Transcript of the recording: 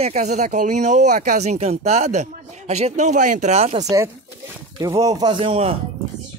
A Casa da Colina ou a Casa Encantada. A gente não vai entrar, tá certo? Eu vou fazer uma.